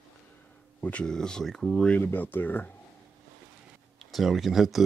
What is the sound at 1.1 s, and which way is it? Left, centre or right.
Speech, centre.